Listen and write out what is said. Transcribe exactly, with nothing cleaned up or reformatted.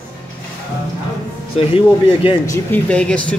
So he will be again G P Vegas.